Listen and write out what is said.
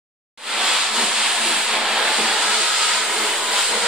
(no speech)